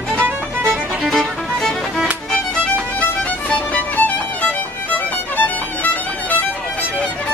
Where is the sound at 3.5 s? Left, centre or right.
Left.